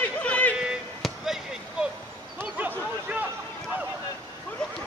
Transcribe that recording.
Beweging, kom!